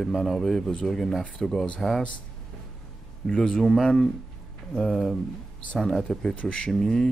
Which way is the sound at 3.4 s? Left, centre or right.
Centre.